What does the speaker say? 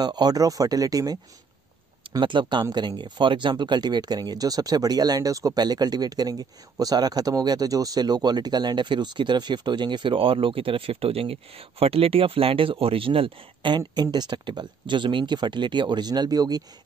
Order of fertility में मतलब काम करेंगे। For example cultivate करेंगे, जो सबसे बढ़िया लैंड है उसको पहले कल्टीवेट करेंगे, वो सारा खत्म हो गया तो जो उससे लो क्वालिटी का लैंड है फिर उसकी तरफ शिफ्ट हो जाएंगे, फिर और लो की तरफ शिफ्ट हो जाएंगे। Fertility of land is original and indestructible. जो ज़मीन की फर्टिलिटी है ओरिजिनल भी होगी,